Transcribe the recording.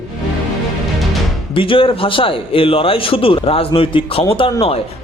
বিজয়ের ভাষায় এ লড়াই শুধু রাজনৈতিক ক্ষমতার নয়,